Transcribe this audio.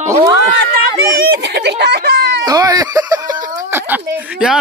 Oi.